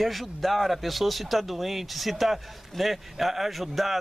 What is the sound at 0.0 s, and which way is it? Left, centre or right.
Speech, centre.